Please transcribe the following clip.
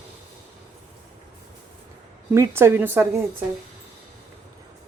मीठ चवीनुसार घ्यायचं आहे.